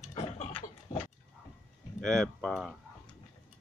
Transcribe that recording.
Epa.